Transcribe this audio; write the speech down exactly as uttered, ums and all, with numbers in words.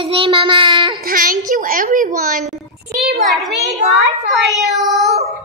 Day, Mama. Thank you, everyone. See what we got for you.